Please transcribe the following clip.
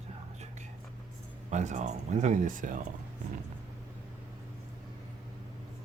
자, 이렇게 완성이 됐어요.